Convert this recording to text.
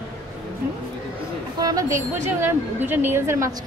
এখন আমরা দেখবো যে ওনার দুটো নেলসের মাঝখানে।